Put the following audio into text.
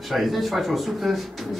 60 face 100.